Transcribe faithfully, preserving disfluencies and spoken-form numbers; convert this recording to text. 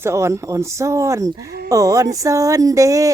สะอ่อนอ่อนซ่อนอ่อนซ่อนเด.